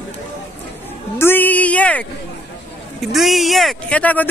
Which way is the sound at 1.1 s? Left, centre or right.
Centre.